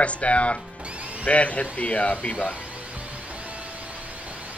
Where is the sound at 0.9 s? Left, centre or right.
Right.